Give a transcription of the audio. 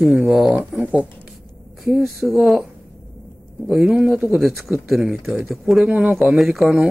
は、なんかケースが、なんかいろんなとこで作ってるみたいで、これもなんかアメリカの。